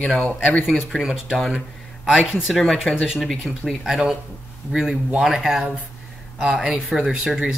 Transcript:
Everything is pretty much done. I consider my transition to be complete. I don't really want to have any further surgeries.